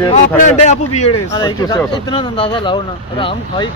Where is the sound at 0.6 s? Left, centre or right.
Left.